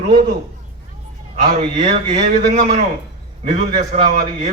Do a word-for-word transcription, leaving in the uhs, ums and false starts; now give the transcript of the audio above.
రోజు ఆరు ఏ ఏ విధంగా మనం నిధులు తీసుకురావాలి, ఏ.